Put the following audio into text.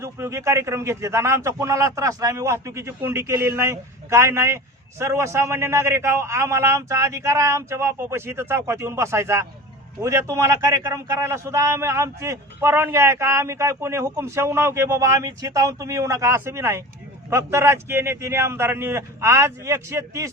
उपयोगी कार्यक्रम घेतले आणि आमचा कुणालाच त्रास नाही. आम्ही वाहतुकीची कोंडी केलेली नाही, काय नाही. सर्वसामान्य नागरिक आहो, आम्हाला आमचा अधिकार आहे आमच्या बापापाशी इथं चौकात येऊन बसायचा. उद्या तुम्हाला कार्यक्रम करायला सुद्धा आम्ही आमची परवानगी आहे का? आम्ही काय कोणी हुकुमशाहू नाव की बाबा आम्ही शेताहून तुम्ही येऊ नका असं बी नाही. फक्त राजकीय नेत्यांनी, आमदारांनी आज 130.